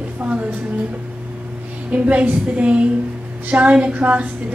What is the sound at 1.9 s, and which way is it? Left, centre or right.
A woman's voice, right.